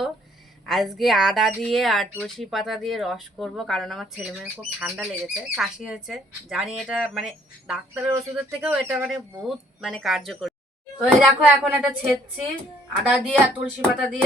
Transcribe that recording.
আজকে আদা দিয়ে আর তুলসী পাতা দিয়ে রস করব, কারণ আমার ছেলে মেয়ের খুব ঠান্ডা লেগেছে, কাশি হয়েছে। জানি এটা মানে ডাক্তারের ওষুধের থেকেও এটা মানে বহুত মানে কার্যকরী। তো এই দেখো এখন এটা ছেঁচছি আদা দিয়ে আর তুলসী পাতা দিয়ে।